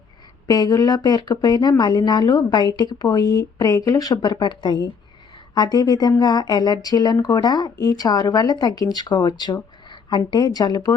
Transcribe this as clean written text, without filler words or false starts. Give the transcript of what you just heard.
పేగుల్లో పేరుకుపోయిన మలినాలు బయటికి పోయి ప్రేగులు శుభ్రపడతాయి. అదేవిధంగా ఎలర్జీలను కూడా ఈ చారు వల్ల తగ్గించుకోవచ్చు. అంటే జలుబు.